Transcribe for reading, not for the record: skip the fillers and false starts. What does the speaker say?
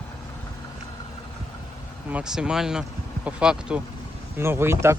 Максимально по факту новий. Так.